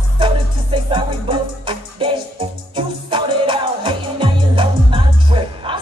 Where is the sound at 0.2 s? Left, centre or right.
Centre.